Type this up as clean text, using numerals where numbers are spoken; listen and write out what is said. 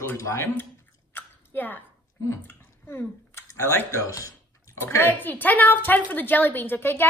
Lime? Yeah. I like those. Okay. 10 out of 10 for the jelly beans, okay, guys?